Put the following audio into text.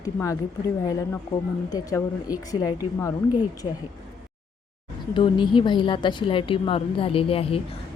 ती मागे पुढे व्हायला नको म्हणून त्याच्यावरून एक शिलाई टीप मारून घ्यायची आहे. दोन्हीही बाहीला आता शिलाई टीप मारून झालेली आहे.